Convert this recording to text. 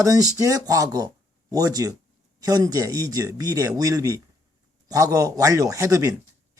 하던 시제의 과거 was, 현재 is, 미래 will be, 과거 완료 had been.